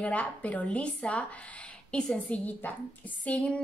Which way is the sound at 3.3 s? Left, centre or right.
Left.